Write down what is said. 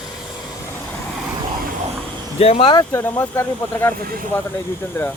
जय महाराष्ट्र. नमस्कार, मी पत्रकार सचिन सुभाष जुचंद्र.